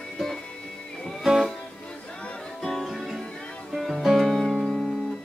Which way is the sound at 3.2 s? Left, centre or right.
Centre.